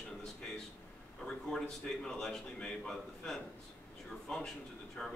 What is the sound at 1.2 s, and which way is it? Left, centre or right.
A man's voice, centre.